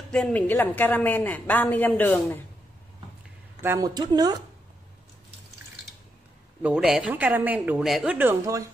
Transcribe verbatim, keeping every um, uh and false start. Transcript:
Tiên mình đi làm caramel nè, ba mươi gam đường nè và một chút nước, đủ để thắng caramel, đủ để ướt đường thôi.